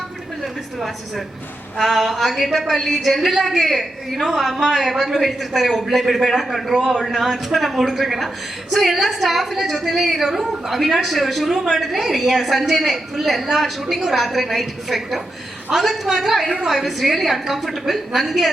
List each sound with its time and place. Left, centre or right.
1.8 s a woman's voice: centre
6.7 s a woman's voice: centre
7.0 s a woman's voice: centre
11.5 s a woman's voice: centre
11.8 s a woman's voice: centre